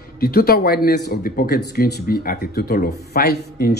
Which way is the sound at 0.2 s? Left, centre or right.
Left.